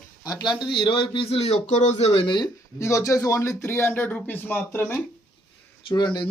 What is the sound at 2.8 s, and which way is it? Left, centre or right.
A man's voice, left.